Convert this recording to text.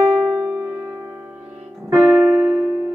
(no speech)